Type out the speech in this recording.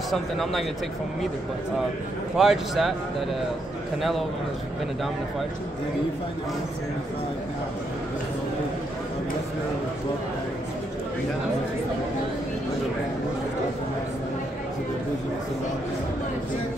Something I'm not going to take from him either, but probably just that Canelo has been a dominant fighter. Yeah, do you find your 175 now? Yesterday was booked. The division is so long.